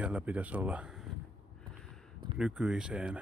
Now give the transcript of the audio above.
Siellä pitäisi olla nykyiseen.